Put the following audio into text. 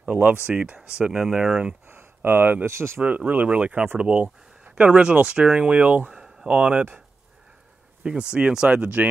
A love seat sitting in there, and it's just really, really comfortable. Got original steering wheel on it. You can see inside the